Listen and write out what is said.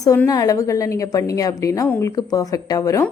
சொன்ன அளவுகளில் நீங்கள் பண்ணீங்க அப்படின்னா உங்களுக்கு பர்ஃபெக்டாக வரும்.